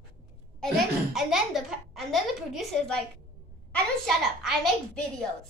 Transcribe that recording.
And then the producer is like, "I don't shut up. I make videos."